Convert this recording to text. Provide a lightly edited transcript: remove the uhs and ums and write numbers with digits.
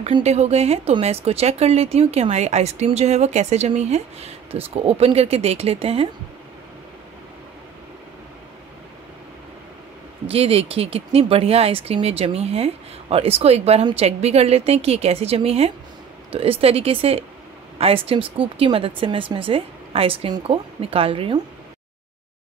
घंटे हो गए हैं, तो मैं इसको चेक कर लेती हूँ कि हमारी आइसक्रीम जो है वो कैसे जमी है। तो इसको ओपन करके देख लेते हैं। ये देखिए कितनी बढ़िया आइसक्रीम ये जमी है और इसको एक बार हम चेक भी कर लेते हैं कि ये कैसी जमी है। तो इस तरीके से ice cream scoop की मदद से मैं इसमें से आइसक्रीम को निकाल रही हूँ।